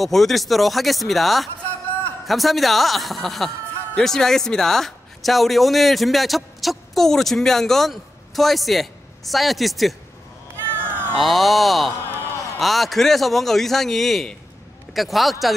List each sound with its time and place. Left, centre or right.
0.0 s a man's voice: centre
10.7 s cat: right
11.1 s a man's voice: centre